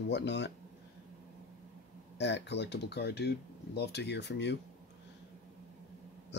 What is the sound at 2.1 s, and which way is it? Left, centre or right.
Speech, left.